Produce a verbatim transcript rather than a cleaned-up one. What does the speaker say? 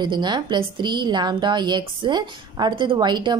எழுதுங்க, plus three lambda X. அடுத்தது Y term.